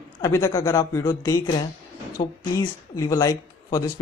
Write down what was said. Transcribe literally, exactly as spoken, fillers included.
अभी तक अगर आप वीडियो देख रहे हैं so please leave a like for this.